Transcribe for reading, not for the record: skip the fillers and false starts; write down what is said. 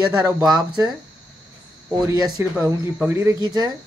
यह थारो बाप छे और यह सिर पर उनकी पगड़ी रखी छे।